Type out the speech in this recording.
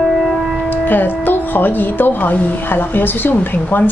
都可以，都可以，係啦，有少少唔平均。